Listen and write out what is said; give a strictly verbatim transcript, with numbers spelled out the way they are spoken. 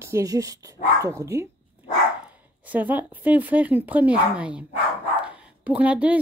Qui est juste tordu. Ça va faire faire une première maille. Pour la deuxième,